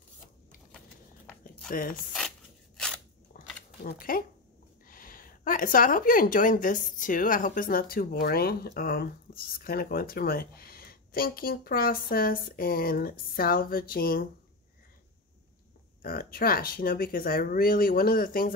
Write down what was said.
Like this. Okay. All right, so I hope you're enjoying this too. I hope it's not too boring. Just kind of going through my thinking process and salvaging trash, you know, because I really, one of the things